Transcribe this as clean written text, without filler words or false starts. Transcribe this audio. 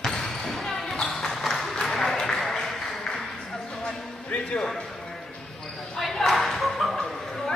3-2. I know.